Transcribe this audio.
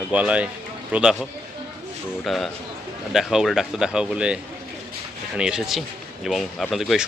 গলায় প্রদাহ, তো ওটা দেখাবো বলে, ডাক্তার দেখাবো বলে এখানে এসেছি এবং আপনাদেরকে ওই।